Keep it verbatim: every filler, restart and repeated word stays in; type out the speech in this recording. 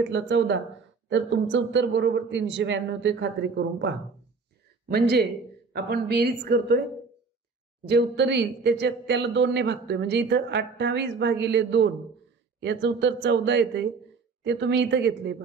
घेतला चौदा, तर तुमचं उत्तर बरोबर तीनशे ब्याण्णव होते, खात्री करून पहा. म्हणजे आपण बेरीज करतोय, जे उत्तर येईल त्याच्यात त्याला दोनने भागतोय, म्हणजे इथं अठ्ठावीस भागिले दोन याचं उत्तर चौदा येते, ते तुम्ही इथं घेतले.